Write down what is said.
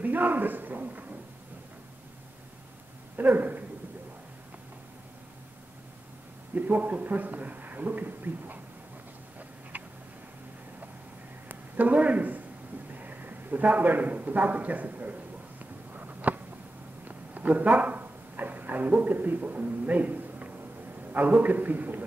Beyond the struggle. And everybody can do it in their life. You talk to a person, I look at people. To learn is, without learning, without the Kesef Torah, without, I look at people amazed. I look at people.